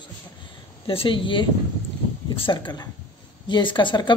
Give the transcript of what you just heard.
जैसे ये एक सर्कल है, ये इसका सर्कल।